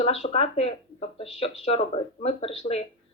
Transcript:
Шукати, тобто, що робити. Ми перейшли.